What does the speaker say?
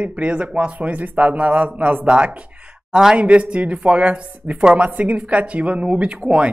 Empresa com ações listadas na Nasdaq a investir de forma significativa no Bitcoin.